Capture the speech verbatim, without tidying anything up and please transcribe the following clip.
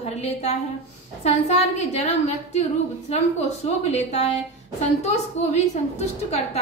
हर लेता है। संसार के जन्म मृत्यु रूप श्रम को सोख लेता है, संतोष को भी संतुष्ट करता।